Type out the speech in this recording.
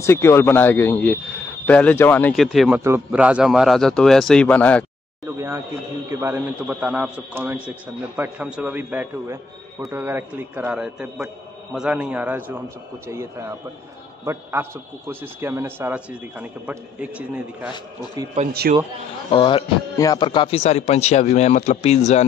से केवल बनाए गए ये पहले ज़माने के थे, मतलब राजा महाराजा तो ऐसे ही बनाया। लोग यहाँ के व्यू के बारे में तो बताना आप सब कमेंट सेक्शन में। बट हम सब अभी बैठे हुए हैं, फोटो वगैरह क्लिक करा रहे थे, बट मज़ा नहीं आ रहा है जो हम सबको चाहिए था यहाँ पर। बट आप सबको कोशिश किया मैंने सारा चीज़ दिखाने का, बट एक चीज़ नहीं दिखाया वो कि पंछियों। और यहाँ पर काफ़ी सारी पंछियाँ भी हैं, मतलब पिजन।